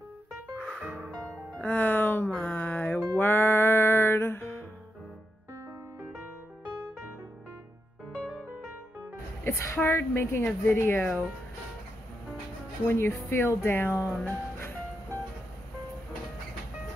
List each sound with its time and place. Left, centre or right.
0.6 s music: centre
1.6 s music: centre
9.4 s music: left
9.8 s a woman's voice: left
12.8 s speech: left
13.9 s speech: centre
14.2 s music: left